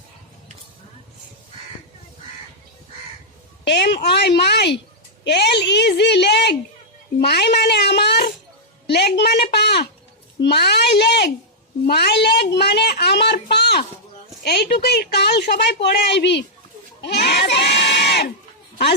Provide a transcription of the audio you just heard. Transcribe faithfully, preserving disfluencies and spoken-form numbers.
M I my, L E G leg, my মানে আমার, leg মানে পা, মাই leg, মাই লেগ মানে আমার পা। এইটুকুই কাল সবাই পড়ে আইবি। হ্যাঁ। আজ।